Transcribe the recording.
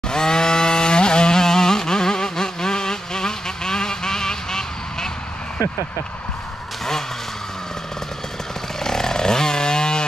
(no speech)